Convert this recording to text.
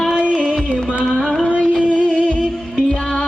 ไหม อย่า